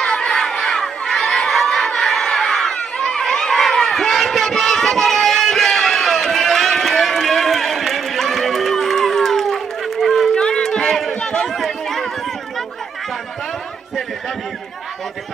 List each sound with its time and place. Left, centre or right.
0.0 s crowd: centre
3.2 s a sound: centre
10.3 s a sound: centre
10.6 s run: centre
11.1 s chatter: centre
11.4 s chatter: centre